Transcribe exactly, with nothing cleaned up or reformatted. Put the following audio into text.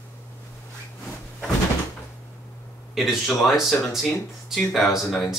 It is July seventeenth, two thousand nineteen.